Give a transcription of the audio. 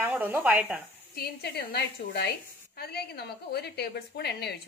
കൂടെ ഒന്ന് വഴറ്റണം. ചീനിച്ചട്ടി നന്നായി ചൂടായി. അതിലേക്ക് നമുക്ക് 1 ടേബിൾ സ്പൂൺ എണ്ണ ഒഴിച്ചു.